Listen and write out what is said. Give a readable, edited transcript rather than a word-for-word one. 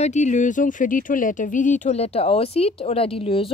Die Lösung für die Toilette. Wie die Toilette aussieht oder die Lösung.